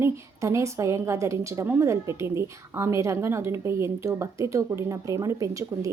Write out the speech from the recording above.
తనే స్వయంగా ధరించడము మొదలుపెట్టింది. ఆమె రంగనాథునిపై ఎంతో భక్తితో కూడిన ప్రేమను పెంచుకుంది.